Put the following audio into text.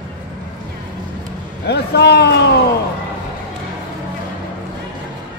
Eso.